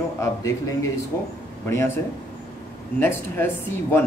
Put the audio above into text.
आप देख लेंगे इसको बढ़िया से। नेक्स्ट है C1।